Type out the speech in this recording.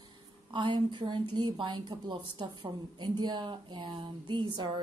I am currently buying a couple of stuff from India, and these are